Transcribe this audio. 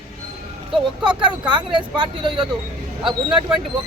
So ఒక్కొక్కరు కాంగ్రెస్ పార్టీలో ఈరోజు ఉన్నటువంటి.